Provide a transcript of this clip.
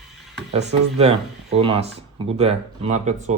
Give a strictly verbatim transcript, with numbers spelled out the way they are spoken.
S S D у нас буде на п'ятсот.